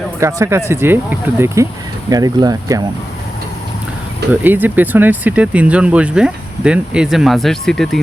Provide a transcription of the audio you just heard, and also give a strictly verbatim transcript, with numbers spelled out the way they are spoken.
কাছাকাছি যেয়ে একটু দেখি গাড়িগুলো কেমন। তো এই যে পেছনের সিটে তিনজন বসবে, দেন এই যে মাঝের সিটে তিন।